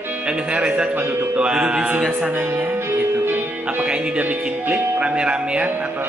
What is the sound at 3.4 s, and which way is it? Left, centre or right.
Music, right.